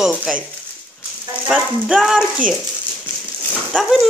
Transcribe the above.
Елкой. Подарки. Да вы.